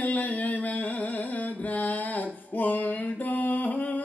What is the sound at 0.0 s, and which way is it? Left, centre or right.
Carnatic music, left.